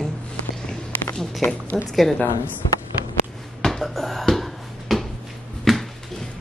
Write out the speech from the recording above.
Okay, let's get it on.